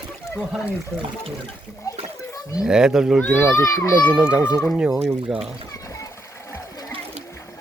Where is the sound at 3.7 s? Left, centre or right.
Left.